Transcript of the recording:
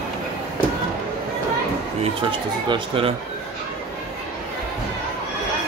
Így fest az utastere.